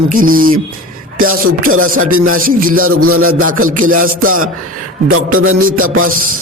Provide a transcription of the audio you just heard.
केली. त्यास उपचारासाठी नाशिक जिल्हा रुग्णालयात दाखल केले असता डॉक्टरांनी तपास.